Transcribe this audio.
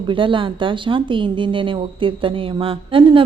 ಬಿಡಲ್ಲ ಅಂತ ಶಾಂತಿ ಹಿಂದಿಂದೇನೆ ಹೋಗ್ತಿರ್ತಾನೆ ಯಮ. ನನ್ನನ್ನು.